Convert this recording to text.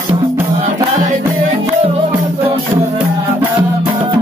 पठाइदिन्छु।